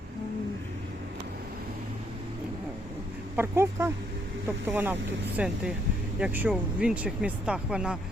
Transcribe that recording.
Парковка, тобто вона тут в центрі, якщо в інших містах вона.